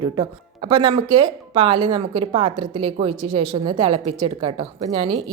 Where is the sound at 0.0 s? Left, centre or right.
Centre.